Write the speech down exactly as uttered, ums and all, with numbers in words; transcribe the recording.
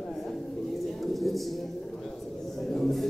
Because it's